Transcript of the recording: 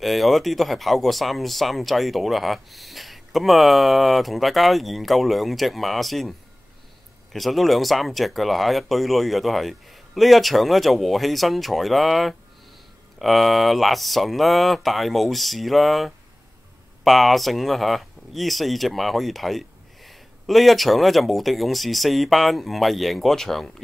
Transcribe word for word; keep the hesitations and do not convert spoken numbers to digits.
誒有一啲都係跑過三三劑到啦吓。咁啊，同大家研究兩隻馬先，其實都兩三隻㗎啦嚇，一堆鐳嘅都係。呢一場呢，就和氣生財啦，誒、辣神啦、大武士啦、霸勝啦嚇，呢四隻馬可以睇。呢一場呢，就無敵勇士四班，唔係贏嗰場。